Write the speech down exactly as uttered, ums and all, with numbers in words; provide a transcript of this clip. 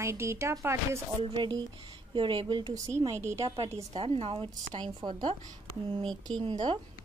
My data part is already, you're able to see my data part is done. Now it's time for the making the.